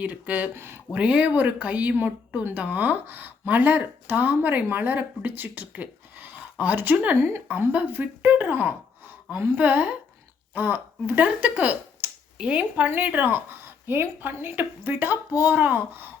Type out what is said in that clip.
இருக்கு. ஒரே ஒரு கை மட்டும்தான் மலர், தாமரை மலரை பிடிச்சிட்டு இருக்கு. அர்ஜுனன் அம்பை விட்டுடுறான். அம்பை விடறதுக்கு ஏன் பண்ணிடுறான், ஏன் பண்ணிட்டு விட போகிறான்.